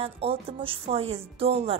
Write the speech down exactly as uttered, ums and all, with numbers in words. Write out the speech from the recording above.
Oltmish foiz dollar.